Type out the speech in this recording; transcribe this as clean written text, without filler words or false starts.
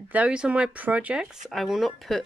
Those are my projects. I will not put